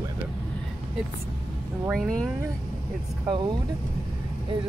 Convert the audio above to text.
Weather. It's raining. It's cold. It